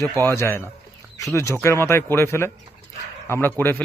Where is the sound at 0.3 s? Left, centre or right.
Left.